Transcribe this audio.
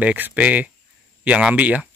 BXP yang ambil ya.